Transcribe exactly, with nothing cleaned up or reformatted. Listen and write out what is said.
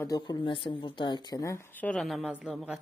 Dökülmesin buradayken. Şura namazlığımı.